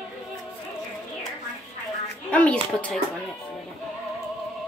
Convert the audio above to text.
I'm gonna just put tape on it.